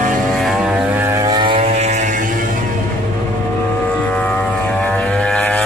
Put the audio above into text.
(no speech)